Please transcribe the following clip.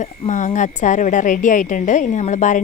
മാങ്ങ അച്ചാർ ഇവിടെ റെഡി ആയിട്ടുണ്ട്. ഇനി നമ്മൾ ഭരണി.